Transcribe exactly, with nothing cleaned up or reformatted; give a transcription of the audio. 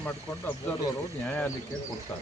ಮಾಡಿಕೊಂಡು ಅಬ್ಸರ್ವರು ನ್ಯಾಯಾಲಯಕ್ಕೆ ಕೊಡ್ತಾರೆ.